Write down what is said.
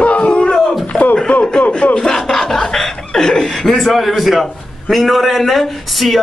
Pull up. Po, po, po, po. Neyse hadi bu ya. Minorenne siyah.